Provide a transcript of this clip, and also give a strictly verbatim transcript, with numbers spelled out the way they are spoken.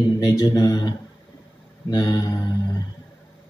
Medyo na na.